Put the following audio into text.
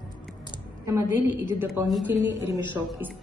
Для модели идет дополнительный ремешок из